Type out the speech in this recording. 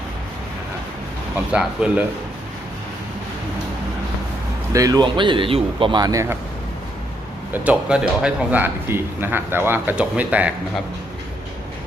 นะฮะความสะอาดเปื้อนเลอะ โดยรวมก็จะเหลืออยู่ประมาณเนี้ยครับ กระจกก็เดี๋ยวให้ทำความสะอาดอีกทีนะฮะแต่ว่ากระจกไม่แตกนะครับ